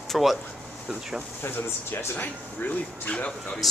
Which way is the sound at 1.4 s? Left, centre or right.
Left.